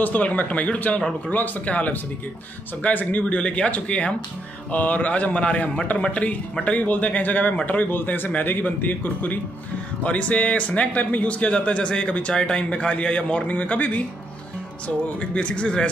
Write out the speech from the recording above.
दोस्तों, welcome back to my YouTube channel Rahul vlogs. तो क्या हाल है आप सभी के? सो गाइस, एक न्यू वीडियो लेके आ चुके हैं हम और आज हम बना रहे हैं मटर मटरी। मटर भी बोलते हैं कहीं जगह पे, मटर भी बोलते हैं। इसे मैदे की बनती है कुरकुरी और इसे स्नैक टाइप में यूज़ किया जाता है, जैसे कभी चाय टाइम में खा लिया या मॉर्निंग में कभी भी। सो एक बेसिक सी।